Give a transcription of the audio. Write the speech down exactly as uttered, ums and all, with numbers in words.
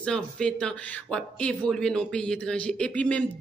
An, ven an, w ap evolye nan peyi etranje, epi menm.